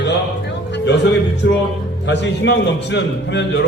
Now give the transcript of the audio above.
여성의 빛으로 다시 희망 넘치는 화면 여러.